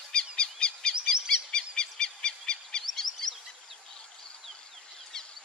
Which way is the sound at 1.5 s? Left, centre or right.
Left.